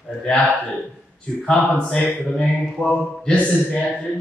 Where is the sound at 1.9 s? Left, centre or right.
Centre.